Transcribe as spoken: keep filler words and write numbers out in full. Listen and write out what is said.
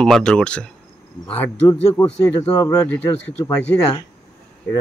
মারধর করছে? মারধর যে করছে এটা তো আমরা ডিটেলস কিছু পাইছি না। এটা।